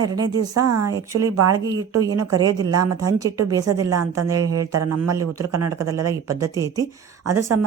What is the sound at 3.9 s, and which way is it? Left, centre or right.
Speech, right.